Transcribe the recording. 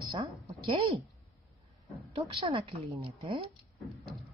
Οκ. Το ξανακλείνετε.